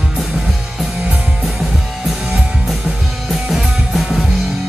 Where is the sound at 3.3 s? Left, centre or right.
Centre.